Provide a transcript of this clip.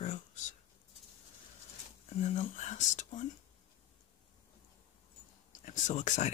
Rose. And then the last one. I'm so excited.